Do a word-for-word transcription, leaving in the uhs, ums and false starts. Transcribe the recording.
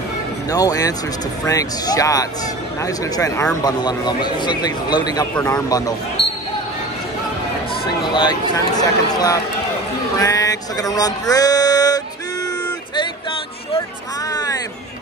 No answers to Frank's shots. Now he's gonna try an arm bundle under them. It looks like he's loading up for an arm bundle. Single leg, ten seconds left. Frank's looking to run through. Two takedown, short time.